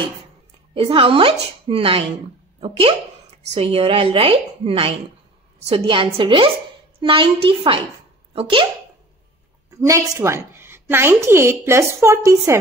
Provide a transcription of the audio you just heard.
Is how much? 9. Okay. So here I'll write 9. So the answer is 95. Okay. Next one. 98 plus 47.